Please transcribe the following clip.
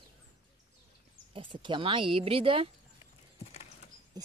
Essa aqui é uma híbrida.